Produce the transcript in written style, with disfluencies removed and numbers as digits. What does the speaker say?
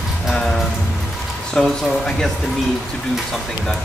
So I guess the need to do something that